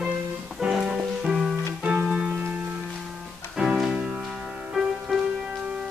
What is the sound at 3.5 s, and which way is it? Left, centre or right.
Music, centre.